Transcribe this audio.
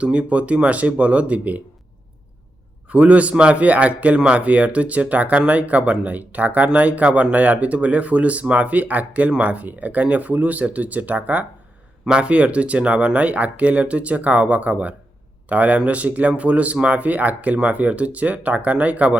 তুমি প্রতি মাসেই বলো দিবে। ফুলুস মাফি আক্কেল মাফি অর্থ হচ্ছে টাকা নাই খাবার নাই। টাকা নাই খাবার নাই আরবিতে বলে ফুলুস মাফি আক্কেল মাফি। এখানে ফুলুস অর্থ হচ্ছে টাকা, মাফি অর্থ হচ্ছে না বা নাই, আক্কেল অর্থ হচ্ছে খাওয়া বা খাবার। তাহলে আমরা শিখলাম ফুলুস মাফি আক্কেল মাফি অর্থ হচ্ছে টাকা নাই খাবার।